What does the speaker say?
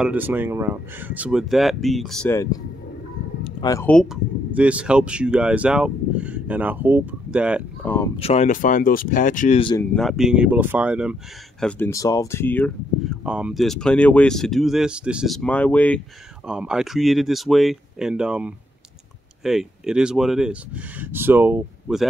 Of this laying around. So with that being said, I hope this helps you guys out, and I hope that trying to find those patches and not being able to find them have been solved here. There's plenty of ways to do this. This is my way. I created this way, and hey, it is what it is. So with that